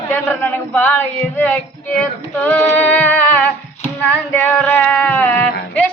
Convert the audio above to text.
ಜನರು ನನಗೆ ಭಾಳ ಇದು ಅಕ್ಕಿತ್ತು ನನ್ ದೇವ್ರ.